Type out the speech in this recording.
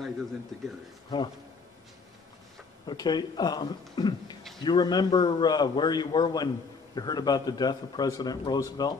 Tie those in together. Huh. Okay, you remember where you were when you heard about the death of President Roosevelt?